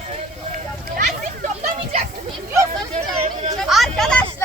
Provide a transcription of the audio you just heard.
Ya siz toplamayacaksınız. Arkadaşlar.